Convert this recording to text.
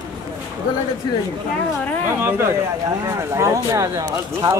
उधर लाइट अच्छी रहेगी। क्या हो रहा है? मैम आप आ जाओ। छाँव में आ जाओ।